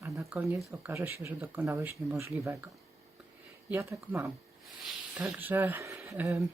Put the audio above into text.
A na koniec okaże się, że dokonałeś niemożliwego. Ja tak mam. Także.